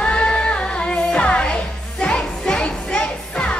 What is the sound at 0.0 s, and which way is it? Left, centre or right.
Music, centre.